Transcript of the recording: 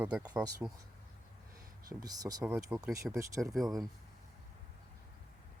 Kwasu, żeby stosować w okresie bezczerwiowym.